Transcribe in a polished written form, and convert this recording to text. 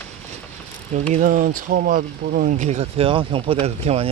여기는 처음 와보는 길 같아요. 경포대가 그렇게 많이.